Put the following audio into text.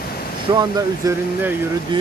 Şu anda üzerinde yürüdüğüm